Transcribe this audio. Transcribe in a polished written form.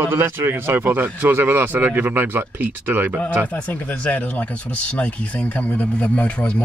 The lettering and so forth, that was ever thus. They don't give them names like Pete, do they? But I think of the Z as like a sort of snaky thing coming with a motorised.